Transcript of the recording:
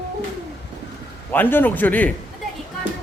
완전 럭셔리. 근데 이거는.